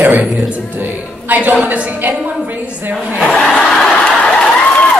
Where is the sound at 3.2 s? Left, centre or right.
Centre.